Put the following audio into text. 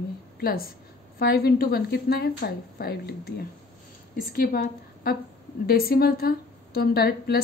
Plus 5 into 1 कितना है 5, 5 लिख दिया। इसके बाद अब डेसिमल था तो हम डायरेक्ट प्लस।